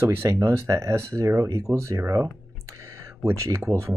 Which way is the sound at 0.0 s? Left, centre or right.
Right.